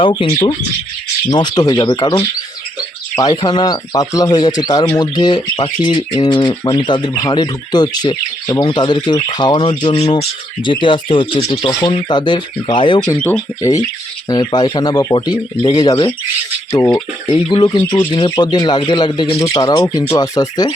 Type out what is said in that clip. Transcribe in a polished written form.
কিন্তু নষ্ট হয়ে যাবে, কারণ পায়খানা পাতলা হয়ে গেছে, তার মধ্যে পাখির মানে তাদের ভাঁড়ে ঢুকতে হচ্ছে এবং তাদেরকে খাওয়ানোর জন্য যেতে আসতে হচ্ছে। তো তখন তাদের গায়েও কিন্তু এই পায়খানা বা পটি লেগে যাবে। তো এইগুলো কিন্তু দিনের পর দিন লাগতে লাগতে কিন্তু তারাও কিন্তু আস্তে আস্তে।